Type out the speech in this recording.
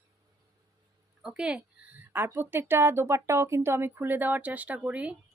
ওকে, আর প্রত্যেকটা দোপাট্টাও কিন্তু আমি খুলে দেওয়ার চেষ্টা করি।